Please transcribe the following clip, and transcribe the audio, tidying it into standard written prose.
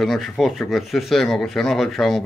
Se non ci fosse questo sistema, se noi facciamo